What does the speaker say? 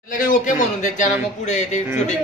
लगेच ओके म्हणून दे त्यांना, मग पुढे ते शूटिंग.